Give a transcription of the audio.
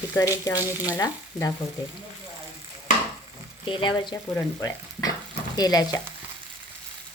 ती करेल तेव्हा मी तुम्हाला दाखवते. तेलावरच्या पुरणपोळ्या, तेलाच्या.